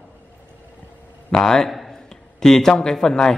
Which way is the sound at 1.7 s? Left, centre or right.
Centre.